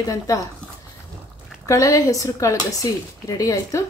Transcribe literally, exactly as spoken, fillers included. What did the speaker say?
ಇದಂತ ಕಳಲೆ ಹೆಸರು ಕಾಳು ಗಸಿ ರೆಡಿ ಆಯಿತು.